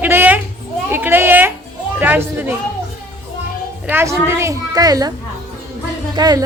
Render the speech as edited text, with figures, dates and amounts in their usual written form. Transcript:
इकडे ये, इकडे ये. राजनंदिनी, राजनंदिनी, काय आलं, काय आलं?